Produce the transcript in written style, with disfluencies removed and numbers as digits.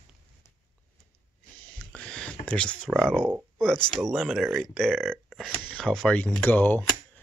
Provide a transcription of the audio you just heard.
There's a throttle. That's the limiter right there. How far you can go.